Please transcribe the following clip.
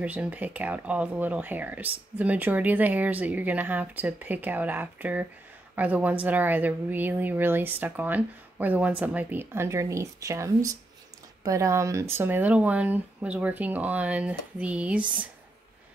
And pick out all the little hairs. The majority of the hairs that you're going to have to pick out after are the ones that are either really, really stuck on or the ones that might be underneath gems. But so my little one was working on these.